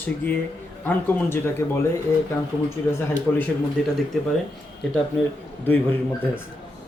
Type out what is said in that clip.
গিয়ে আনকমন যেটাকে বলে, একটা আনকমন চুড়ি আছে হাই পলিশের মধ্যে, এটা দেখতে পারেন। এটা আপনার 2 ভরির মধ্যে আছে।